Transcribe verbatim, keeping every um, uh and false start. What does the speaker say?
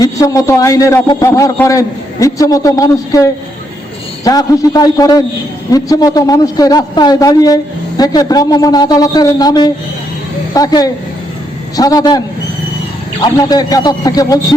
ইচ্ছে মতো আইনের অপব্যবহার করেন, ইচ্ছে মতো মানুষকে যা খুশি তাই করেন, ইচ্ছে মতো মানুষকে রাস্তায় দাঁড়িয়ে থেকে ভ্রাম্যমাণ আদালতের নামে তাকে সাজা দেন। আপনাদের জ্ঞাতর থেকে বলছি।